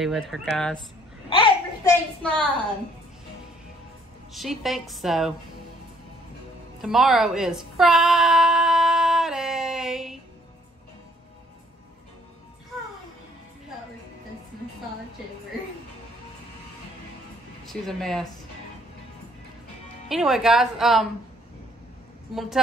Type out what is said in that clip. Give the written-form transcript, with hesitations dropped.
With her, guys. Everything's mine. She thinks so. Tomorrow is Friday. That was the best massage ever. She's a mess. Anyway, guys, I'm gonna tell.